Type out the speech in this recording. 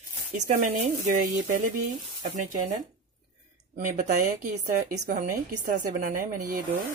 इसका मैंने जो है ये पहले भी अपने चैनल में बताया कि इसको हमने किस तरह से बनाना है। मैंने ये डो।